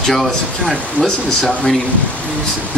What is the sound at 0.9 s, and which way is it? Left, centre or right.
Speech, left.